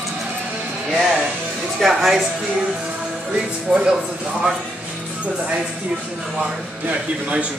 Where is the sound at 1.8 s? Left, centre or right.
Centre.